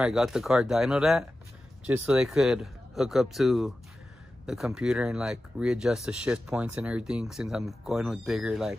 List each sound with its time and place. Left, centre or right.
0.0 s speech: centre